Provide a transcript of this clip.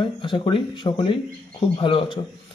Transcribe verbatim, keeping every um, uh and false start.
আশা করি সকলেই খুব ভালো আছো।